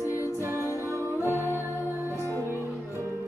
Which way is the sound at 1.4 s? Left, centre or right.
Left.